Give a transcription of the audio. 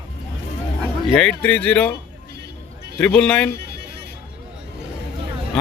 830 999.